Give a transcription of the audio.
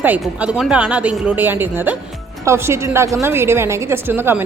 ആയിപ്പോവും. അതുകൊണ്ടാണ് അത് include ചെയ്യാണ്ടിരുന്നത്. Puff sheet ഉണ്ടാക്കുന്ന വീഡിയോ വേണമെങ്കിൽ ജസ്റ്റ് ഒന്ന് കമൻറ്റ്.